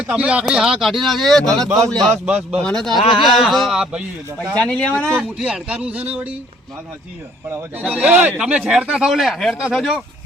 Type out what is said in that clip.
લાકડી હા કાઢી નાખે, તને જ કહું લ્યા. બસ બસ બસ. મને તો આ ચોથી આવ્યું છે. હા ભાઈ. પૈસા નહીં લેવાના. એક તો મુઠ્ઠી હાડકાનું છે ને વળી. વાત સાચી છે, પણ હવે એ, તમે હેરતા થાવ લે, હેરતા થજો.